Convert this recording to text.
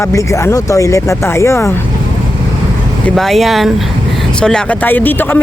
Public ano, toilet na tayo. Diba yan? So lakad tayo. Dito kami.